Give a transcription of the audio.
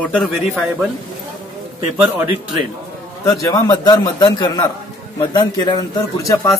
Voter verifiable paper audit trail. तर जेव्हा मतदार मतदान करणार, मतदान केल्यानंतर पुढच्या 5